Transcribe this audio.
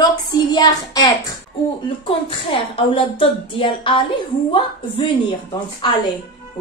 L'auxiliaire être و le contraire أو الضد ديال aller هو venir. Donc aller.